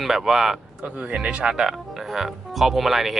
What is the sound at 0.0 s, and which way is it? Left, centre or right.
Speech, centre.